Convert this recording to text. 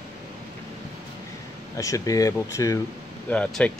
I should be able to take